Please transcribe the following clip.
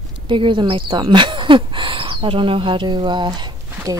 Bigger than my thumb. I don't know how to